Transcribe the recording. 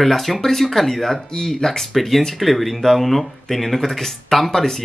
Relación precio-calidad y la experiencia que le brinda a uno, teniendo en cuenta que es tan parecida.